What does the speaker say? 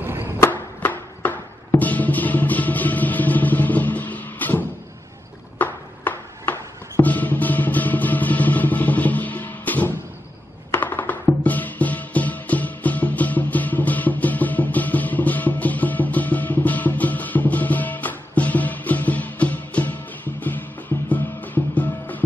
(no speech)